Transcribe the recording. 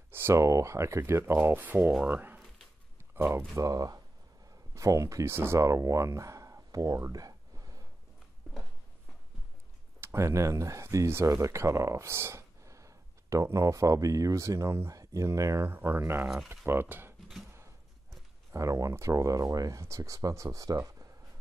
So I could get all four of the foam pieces out of one board. And then these are the cutoffs. Don't know if I'll be using them in there or not, but I don't want to throw that away. It's expensive stuff.